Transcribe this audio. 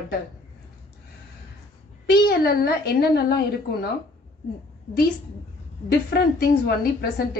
PLLல என்னென்னலாம் இருக்கும்னா, these different things only present.